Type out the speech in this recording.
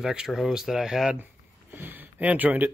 Extra hose that I had and joined it.